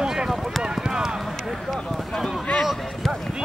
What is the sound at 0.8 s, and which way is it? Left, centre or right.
Run, right.